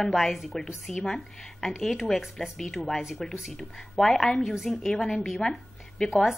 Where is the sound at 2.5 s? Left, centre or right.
Centre.